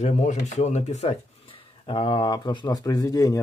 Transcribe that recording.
Уже можем все написать. Потому что у нас произведение.